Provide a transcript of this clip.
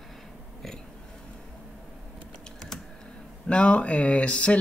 Okay. Now